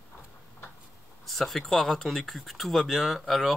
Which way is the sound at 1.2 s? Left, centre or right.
Centre.